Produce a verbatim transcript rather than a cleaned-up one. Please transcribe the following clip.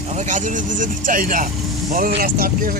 আমরা কাজে যেতে চাই না, বরং রাস্তা আটকে।